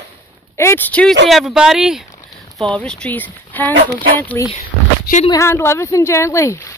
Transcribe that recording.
It's Tuesday, everybody. Forest trees, handle gently. Shouldn't we handle everything gently?